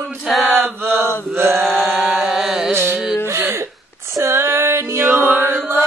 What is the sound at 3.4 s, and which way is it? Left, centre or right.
Hiccup, right.